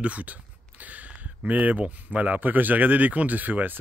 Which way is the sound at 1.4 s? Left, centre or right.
Right.